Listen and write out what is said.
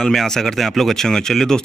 में आशा करते हैं आप लोग अच्छे होंगे। चलिए दोस्तों।